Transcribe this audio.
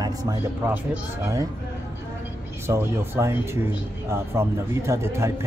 Maximize the profits, all right? So you're flying to from Narita to Taipei.